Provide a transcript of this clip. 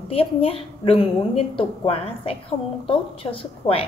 Tiếp nhé, đừng uống liên tục quá sẽ không tốt cho sức khỏe.